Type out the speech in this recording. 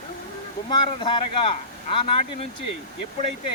కుమారధారగా ఆనాటి నుంచి ఎప్పుడైతే